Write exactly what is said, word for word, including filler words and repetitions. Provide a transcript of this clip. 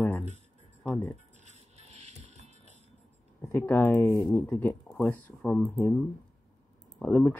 Man. Found it. I think I need to get quests from him. But let me